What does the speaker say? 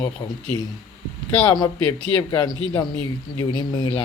ของจริง ก็เอามาเปรียบเทียบกันที่เรามีอยู่ในมือเรา